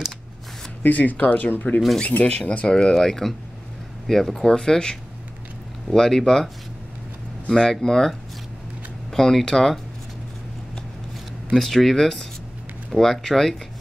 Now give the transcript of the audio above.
These cards are in pretty mint condition. That's why I really like them. We have a Corphish, Ledyba, Magmar, Ponyta, Misdreavus, Electrike.